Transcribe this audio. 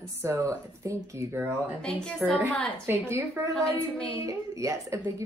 So thank you, girl. And thank you so much. Thank you for letting me. Yes, and thank you.